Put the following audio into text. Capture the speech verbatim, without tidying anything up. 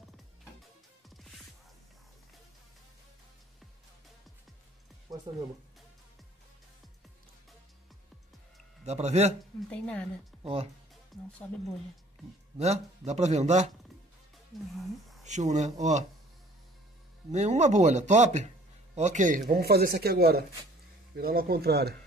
Mostra mesmo. Dá pra ver? Não tem nada. Ó. Não sobe bolha. Né? Dá pra ver, não dá? Uhum. Show, né? Ó. Nenhuma bolha, top? Ok, vamos fazer isso aqui agora. Virar ao contrário.